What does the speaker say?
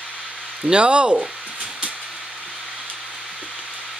No.